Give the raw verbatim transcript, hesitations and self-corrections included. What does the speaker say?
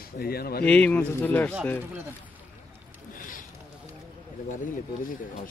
এই মতো চলে আসছে। এটা বাড়ি দিলে পড়ে যেতে।